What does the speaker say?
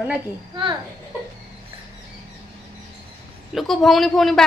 ନା କି? ଲୋକ ଭଉଣୀ ଫଉଣୀ।